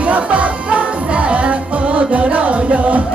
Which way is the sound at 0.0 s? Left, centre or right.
Right.